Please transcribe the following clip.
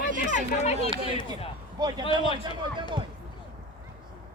Давай, помогите. Бодя, домой, домой, домой.